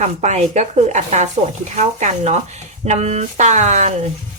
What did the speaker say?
ทำไปก็คืออัตราส่วนที่เท่ากันเนาะน้ำตาล